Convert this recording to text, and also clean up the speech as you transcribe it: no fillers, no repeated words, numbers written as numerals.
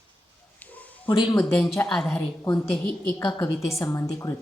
पुढील मुद्द्यांच्या आधारे कोणत्याही एका कवितेसंबंधी कृती.